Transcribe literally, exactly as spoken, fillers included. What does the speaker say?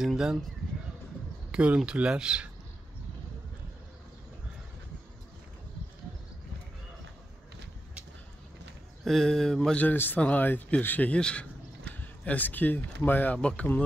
Görüntüler. Ee, Macaristan'a ait bir şehir. Eski, bayağı bakımlı.